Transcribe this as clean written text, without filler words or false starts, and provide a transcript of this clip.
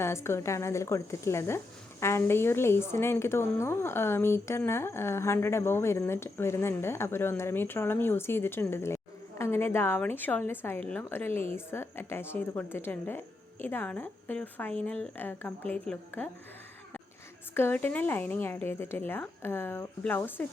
സ്കേർട്ടാണ് അതിൽ കൊടുത്തിട്ടുള്ളത്. ആൻഡ് ഈ ഒരു ലേസിന് എനിക്ക് തോന്നുന്നു മീറ്ററിന് 100 എബോവ് വരുന്നുണ്ട്. അപ്പോൾ ഒരു 1.5 മീറ്ററോളം യൂസ് ചെയ്തിട്ടുണ്ട് ഇതിൽ. അങ്ങനെ ധാവണി ഷോളിന്റെ സൈഡിലും ഒരു ലേസ് അറ്റാച്ച് ചെയ്ത് കൊടുത്തിട്ടുണ്ട്. ഇതാണ് ഒരു final complete look. സ്കേർട്ടിന് lining add ചെയ്തിട്ടില്ല. ബ്ലൗസ്.